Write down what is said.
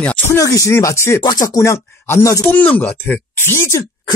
처녀 귀신이 마치 꽉 잡고 그냥 안 놔주고 뽑는 것 같아. 뒤집.